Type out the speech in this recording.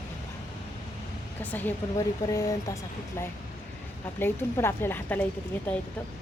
कसा हे पण वरीपर्यंत असा फुटला आहे. आपल्या इथून पण आपल्याला हाताला इथे घेता येतं.